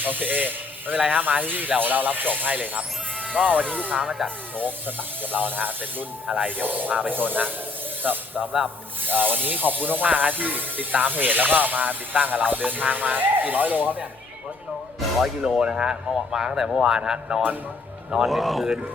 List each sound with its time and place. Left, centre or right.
0.0 s speech: right
3.2 s music: centre
3.9 s speech: centre
4.5 s speech: right
15.4 s speech: centre
18.3 s speech: centre